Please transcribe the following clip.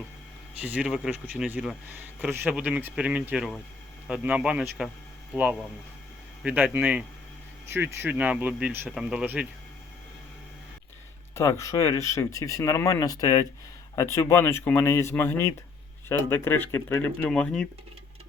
Чи зірве кришку, чи не зірве. Короче, сейчас будем експериментувати. Одна баночка плава в нас. Видать, не чуть-чуть надо було більше там доложити. Так, що я рішив? Ці всі нормально стоять. А цю баночку, у мене є магніт. Зараз до кришки приліплю магніт.